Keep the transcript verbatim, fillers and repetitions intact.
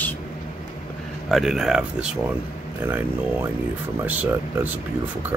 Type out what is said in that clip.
I didn't have this one, and I know I need it for my set. That's a beautiful card.